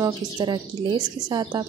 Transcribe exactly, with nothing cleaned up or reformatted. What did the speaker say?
इस तरह की लेस के साथ आप।